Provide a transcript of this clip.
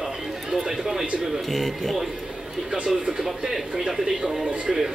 胴体とかの一部分を一箇所ずつ配って組み立てて一個のものを作る。